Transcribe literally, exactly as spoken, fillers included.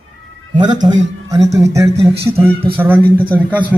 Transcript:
मदत होईल आणि तो विद्यार्थी विकसित होईल, तो सर्वांगीण त्याचा विकास होईल.